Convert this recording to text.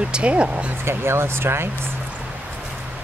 Tail. It's got yellow stripes.